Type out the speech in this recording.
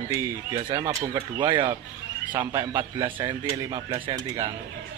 Biasanya mabung kedua ya sampai 14 cm, 15 cm Kang.